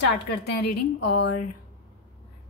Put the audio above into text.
Start करते हैं reading. और।